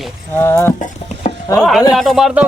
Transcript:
હા. હા, આટો મારતો.